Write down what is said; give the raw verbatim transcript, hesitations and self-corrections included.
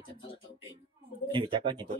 Nhưng vì chắc có những.